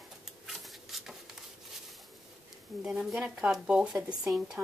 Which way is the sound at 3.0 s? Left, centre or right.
Centre.